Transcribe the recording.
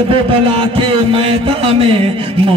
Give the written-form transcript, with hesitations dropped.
बला के मैदान में।